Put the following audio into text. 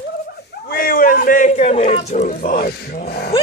We will make them into vodka.